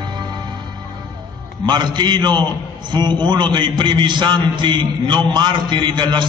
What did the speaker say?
Martino fu uno dei primi santi non martiri della